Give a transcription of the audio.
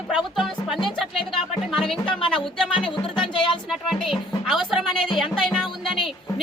ప్రభుత్వం స్పందించట్లేదు కాబట్టి మనం ఇంకా మన ఉద్యమాన్ని ఉధృతం చేయాల్సినటువంటి అవసరం అనేది ఎంతైనా ఉందని.